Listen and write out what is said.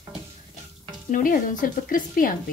ನೋಡಿ, ಅದೊಂದು ಸ್ವಲ್ಪ ಕ್ರಿಸ್ಪಿ ಆಗಬೇಕು.